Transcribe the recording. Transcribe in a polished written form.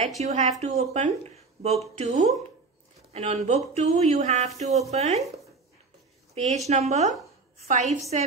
That you have to open book 2, and on book 2 you have to open page number 57.